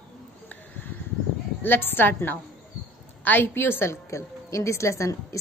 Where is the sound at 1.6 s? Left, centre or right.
Left.